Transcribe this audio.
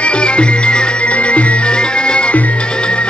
(no speech)